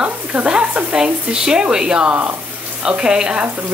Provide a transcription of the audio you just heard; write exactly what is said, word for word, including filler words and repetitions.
Because I have some things to share with y'all. Okay, I have some